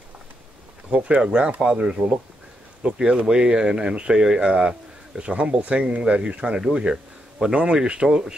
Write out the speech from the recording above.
Hopefully our grandfathers will look the other way and say it's a humble thing that he's trying to do here. But normally the